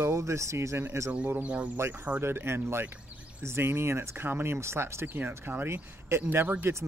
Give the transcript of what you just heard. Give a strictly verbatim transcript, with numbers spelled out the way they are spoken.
Though this season is a little more lighthearted and like zany in its comedy and slapsticky in its comedy, it never gets in